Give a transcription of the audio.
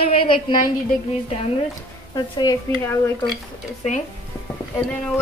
Way like 90 degrees downwards. Let's say if we have like a thing, and then.